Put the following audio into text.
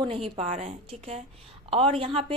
नहीं पा रहे हैं, ठीक है। और यहाँ पे।